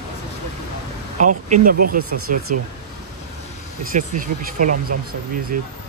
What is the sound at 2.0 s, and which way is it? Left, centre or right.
Speech, right.